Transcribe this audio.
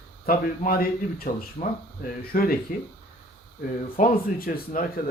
Tabii maliyetli bir çalışma. Şöyle ki fanusun içerisinde arkadaşlar.